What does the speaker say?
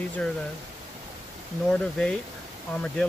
These are the Nordovape Armadillo.